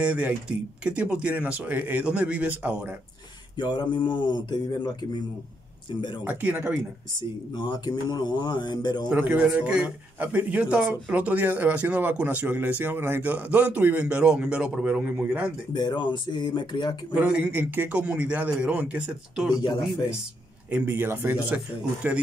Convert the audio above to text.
De Haití. ¿Qué tiempo tiene dónde vives ahora? Yo ahora mismo estoy viviendo aquí mismo, en Verón. ¿Aquí en la cabina? Sí, no, aquí mismo no, en Verón. Pero que yo estaba el otro día haciendo vacunación y le decía a la gente: ¿dónde tú vives? En Verón, pero Verón es muy grande. Verón, sí, me crié aquí. Pero ¿en qué comunidad de Verón? ¿En qué sector tú Villa La vives? Fe. En Villa La Fe. Entonces, usted